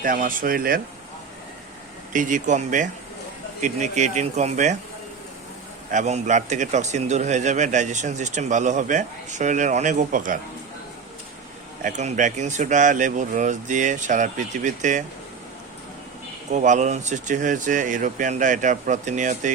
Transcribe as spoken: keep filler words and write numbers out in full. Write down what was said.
আমার শরীরের টিজি কমবে, কিডনি ক্রিয়েটিন কমবে এবং ব্লাড থেকে টক্সিন দূর হয়ে যাবে, ডাইজেশন সিস্টেম ভালো হবে, শরীরের অনেক উপকার। এখন বেকিং সোডা, লেবুর রস দিয়ে সারা পৃথিবীতে খুব আলোড়ন সৃষ্টি হয়েছে। ইউরোপিয়ানরা এটা প্রতিনিয়তই।